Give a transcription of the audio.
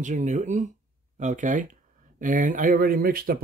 Newton, okay? And I already mixed up